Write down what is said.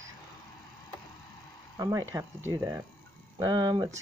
I might have to do that. Let's